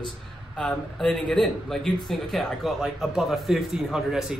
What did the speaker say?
And they didn't get in. Like, you'd think, okay, I got like above a 1500 SAT.